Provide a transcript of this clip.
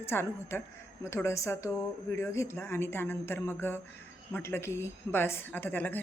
चालू होतं. मग थोडासा तो व्हिडिओ घेतला आणि त्यानंतर मग म्हटलं की बस, आता त्याला घरी.